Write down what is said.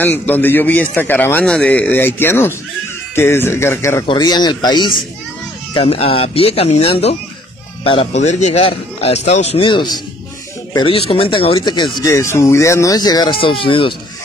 Donde yo vi esta caravana de haitianos que recorrían el país a pie, caminando, para poder llegar a Estados Unidos. Pero ellos comentan ahorita que su idea no es llegar a Estados Unidos.